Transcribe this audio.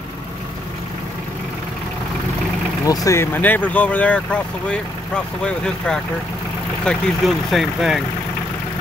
We'll see. My neighbor's over there across the way with his tractor. Looks like he's doing the same thing.